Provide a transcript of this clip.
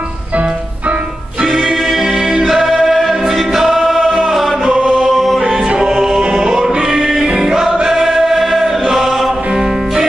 Chi del Titano i giorni ravella.